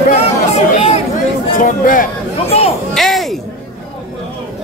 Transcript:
Talk back. Come on. Hey.